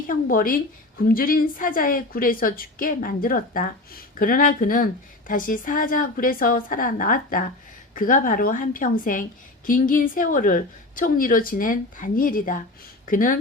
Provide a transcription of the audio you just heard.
형벌인 굶주린 사자의 굴에서 죽게 만들었다. 그러나 그는 다시 사자 굴에서 살아나왔다. 그가 바로 한평생 긴긴 세월을 총리로 지낸 다니엘이다. 그는